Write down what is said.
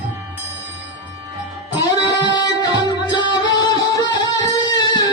ওরে কাঞ্চা।